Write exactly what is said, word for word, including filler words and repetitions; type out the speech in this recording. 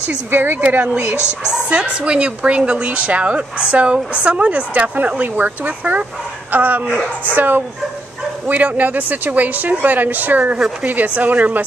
She's very good on leash, sits when you bring the leash out, so someone has definitely worked with her. Um, so we don't know the situation, but I'm sure her previous owner must.